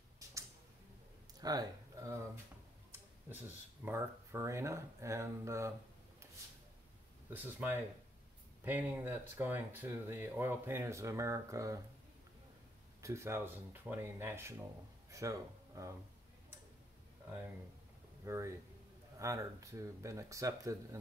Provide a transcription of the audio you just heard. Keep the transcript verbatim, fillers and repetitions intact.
Hi, um, this is Mark Farina, and uh, this is my painting that's going to the Oil Painters of America two thousand twenty National Show. Um, I'm very honored to have been accepted.